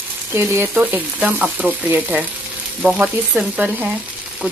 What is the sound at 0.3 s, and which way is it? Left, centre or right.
Speech, right.